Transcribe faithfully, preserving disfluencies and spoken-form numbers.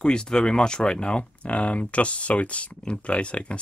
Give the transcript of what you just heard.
Squeezed very much right now, um, just so it's in place. I can